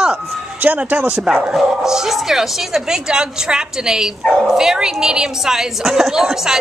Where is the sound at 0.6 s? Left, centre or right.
Right.